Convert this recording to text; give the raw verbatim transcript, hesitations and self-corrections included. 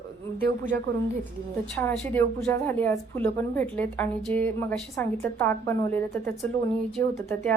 देवपूजा करून घेतली मी. तर छान अशी देवपूजा झाली आज, फुलं पण भेटलेत आणि जे मगाशी सांगितलं ताक बनवलेलं, तर त्याचं लोणी जे होतं तर ते.